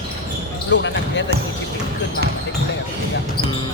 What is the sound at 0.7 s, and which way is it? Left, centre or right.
Speech, left.